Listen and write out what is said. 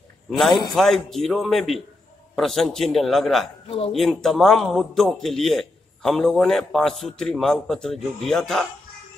950 में भी प्रश्न चिन्ह लग रहा है। इन तमाम मुद्दों के लिए हम लोगों ने 5 सूत्री मांग पत्र जो दिया था।